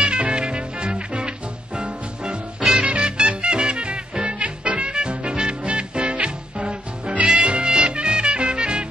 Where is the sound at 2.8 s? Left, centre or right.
Right.